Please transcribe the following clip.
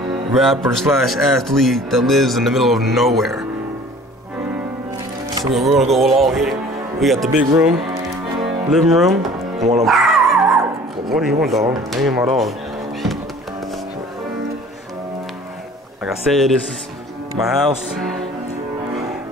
Rapper slash athlete that lives in the middle of nowhere. So we're gonna go along here. We got the big room, living room, one of them. What do you want, dog? I ain't my dog. Like I said, this is my house.